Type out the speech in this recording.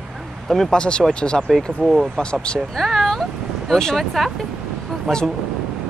Então me passa seu WhatsApp aí que eu vou passar pra você. Não, eu não tenho WhatsApp. Mas o...